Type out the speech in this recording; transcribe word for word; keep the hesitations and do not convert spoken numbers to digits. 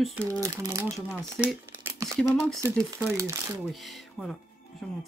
Pour le moment, j'en ai assez. Ce qui me manque, c'est des feuilles. Ça, oui. Voilà. Je m'en